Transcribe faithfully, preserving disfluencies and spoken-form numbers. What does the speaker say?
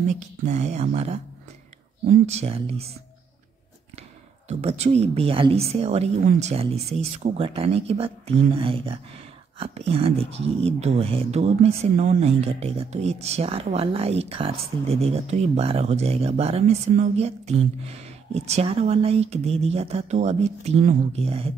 में कितना है हमारा उनचालीस। तो बच्चों ये बयालीस है और ये उनचालीस है, इसको घटाने के बाद तीन आएगा। आप यहाँ देखिए ये दो है, दो में से नौ नहीं घटेगा तो ये चार वाला एक हासिल दे देगा तो ये बारह हो जाएगा। बारह में से नौ गया तीन, ये चार वाला एक दे दिया था तो अभी तीन हो गया है।